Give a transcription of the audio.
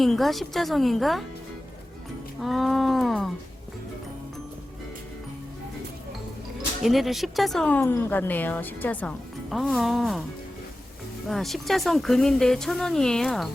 인가? 십자성인가? 얘네들 십자성 같네요. 십자성. 와, 십자성 금인데 1,000원이에요.